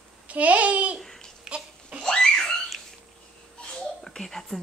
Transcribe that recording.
Kate. Okay, that's enough.